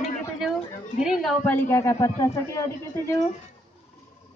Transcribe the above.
अधिकृतज्यू, गिरिङ गाउँपालिकाका प्रशासकीय अधिकृतज्यू।